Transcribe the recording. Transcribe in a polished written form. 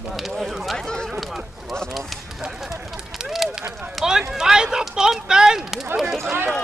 Und weiter bomben!